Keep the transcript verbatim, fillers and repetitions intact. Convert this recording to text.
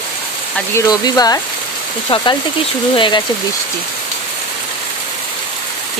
আজকে রবিবার, তো সকাল থেকেই শুরু হয়ে গেছে বৃষ্টি।